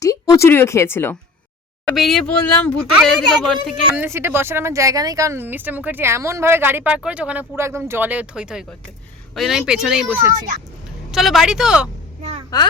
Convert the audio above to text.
কচুরিও খেয়েছিল। বেরিয়ে পড়লাম, ভূতে বেরিয়ে দিল বর থেকে। সামনে সিটে বসার আমার জায়গা নেই, কারণ মিস্টার মুখার্জি এমন ভাবে গাড়ি পার্ক করেছে ওখানে পুরো একদম জলে থই থই করছে, ওই জন্য আমি পেছনেই বসেছি। চলো বাড়ি তো। না। হ্যাঁ।